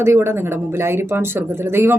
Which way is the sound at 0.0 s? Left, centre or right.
Right.